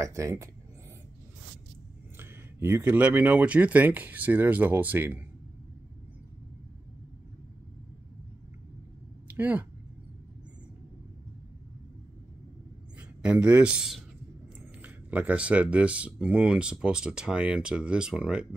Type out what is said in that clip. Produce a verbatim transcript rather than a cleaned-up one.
I think. You can let me know what you think. See, there's the whole scene. Yeah. And this, like I said, this moon's supposed to tie into this one, right?